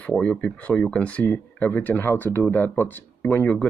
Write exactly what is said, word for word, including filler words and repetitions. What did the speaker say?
For you people, so you can see everything how to do that. But when you go